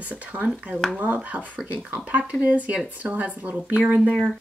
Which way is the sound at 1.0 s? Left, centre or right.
Right.